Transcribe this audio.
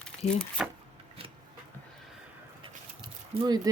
І, ну, йде.